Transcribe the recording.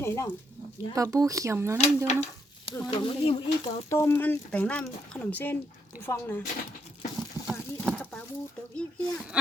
ไหนน้อง ปลาบู่เขียมเนาะนั่นเดียวเนาะ เออ ก็อี้ก็ต้มมันแป๋งน้ำขนมเส้นปูฟองนะ ปลาอี้กับปลาบู่ตัวอี้เพี้ย